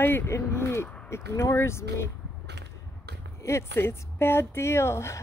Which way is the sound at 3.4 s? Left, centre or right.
Left.